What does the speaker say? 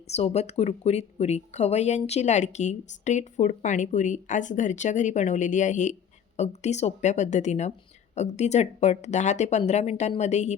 सोबत कुरकुरीत पुरी. खवय्यांची लाडकी street food panipuri आज घरच्या घरी बनवलेली आहे, अगदी सोप्या पद्धतीनं, अगदी झटपट 10 ते 15 मिनिटांमध्ये ही.